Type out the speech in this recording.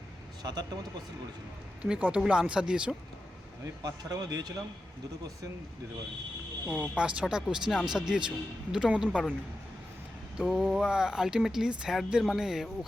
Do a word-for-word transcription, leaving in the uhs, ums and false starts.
সাত আটটার মতো কোশ্চেন করেছিলাম। তুমি কতগুলো আনসার দিয়েছো? আমি পাঁচ ছটার মতো দিয়েছিলাম, দুটো কোশ্চেন দিতে পারিনি। ও, পাঁচ ছটা কোশ্চেনে আনসার দিয়েছো, দুটো মতন পারোনি। তো আলটিমেটলি স্যারদের মানে।